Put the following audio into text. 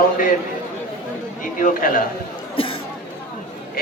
রাউন্ডের দ্বিতীয় খেলা।